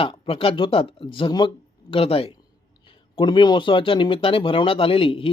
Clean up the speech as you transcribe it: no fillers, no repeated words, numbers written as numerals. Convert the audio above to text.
प्रकाश झोतात झगमग करत आहे. कुणबी महोत्सवाच्या निमित्ताने भरवण्यात आलेली ही.